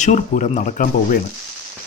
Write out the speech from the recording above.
തൃശ്ശൂർ പൂരം നടക്കാൻ പോവുകയാണ്.